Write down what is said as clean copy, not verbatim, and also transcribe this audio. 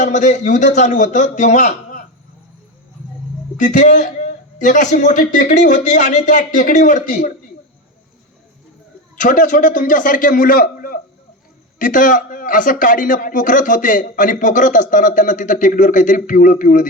मध्ये युद्ध चालू होतं तेव्हा तिथे एक अशी मोठी टेकडी होती आणि त्या टेकडीवरती छोटे छोटे तुमच्यासारखे मुलं तिथं असं काडीनं पोखरत होते आणि पोखरत असताना त्यांना तिथं टेकडीवर काहीतरी पिवळं पिवळं.